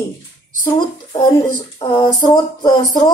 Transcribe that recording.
स्रोत।